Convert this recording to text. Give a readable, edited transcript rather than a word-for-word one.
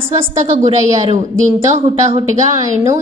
అస్వస్థతకు గురయ్యారు. దీంతో హుటాహుటిగా ఆయన్ను